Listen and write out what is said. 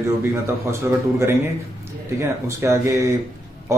जो भी मतलब हॉस्टल का टूर करेंगे, ठीक है। उसके आगे।